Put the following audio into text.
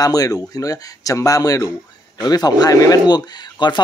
30 đủ, xin lỗi, trầm 30 đủ đối với phòng 20 mét vuông. Còn phòng